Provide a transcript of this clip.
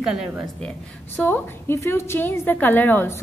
Color was there. So if you change the color also,